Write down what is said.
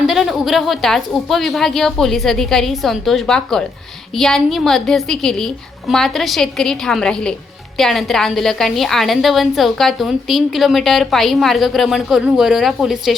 आंदोलन उग्र होताच उपविभागीय पोलीस अधिकारी संतोष बाकळ यांनी मध्यस्थी केली, मात्र शेतकरी ठाम राहिले. त्यानंतर आंदोलकांनी आनंदवन चौकातून 3 किलोमीटर पायी मार्गक्रमण करून वरोरा पोलीस स्टेशन.